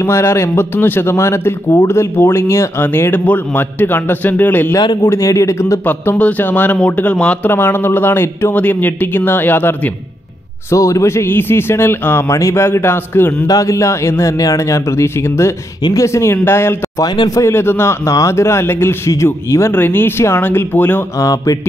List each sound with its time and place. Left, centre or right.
0.0 s a man's voice: left
5.0 s a man's voice: left
5.9 s a man's voice: centre
7.5 s a man's voice: left
10.7 s a man's voice: left
13.5 s a man's voice: left
17.0 s a man's voice: left
17.3 s a man's voice: left
21.2 s a sound: left